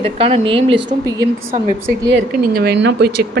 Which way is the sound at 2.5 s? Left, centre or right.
Right.